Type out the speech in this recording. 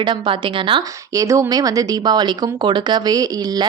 வருடம் பார்த்தீங்கன்னா எதுவுமே வந்து தீபாவளிக்கும் கொடுக்கவே இல்லை.